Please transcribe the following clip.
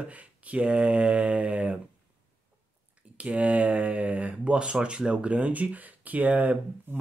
Que é Boa Sorte Léo Grande, que é